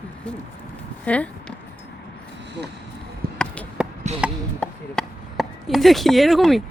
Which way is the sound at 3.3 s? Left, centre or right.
Centre.